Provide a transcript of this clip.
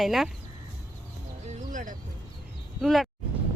না লুলা।